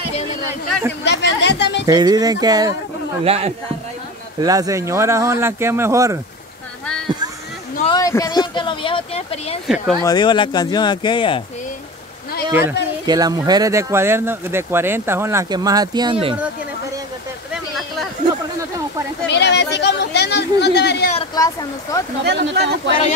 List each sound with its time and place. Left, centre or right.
1.0 s a sound: left
1.9 s a man's voice: centre
4.4 s speech: centre
7.9 s speech: centre
12.4 s speech: centre
17.5 s a sound: centre
19.2 s a sound: left
21.4 s speech: centre
22.2 s speech: right